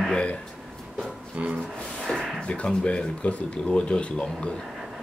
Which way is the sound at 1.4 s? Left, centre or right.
Right.